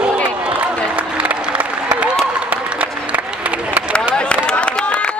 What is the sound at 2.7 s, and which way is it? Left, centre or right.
Applause, right.